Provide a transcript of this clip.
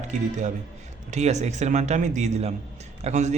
আটকে দিতে হবে। তো ঠিক আছে, এক্সের মানটা আমি দিয়ে দিলাম। এখন যদি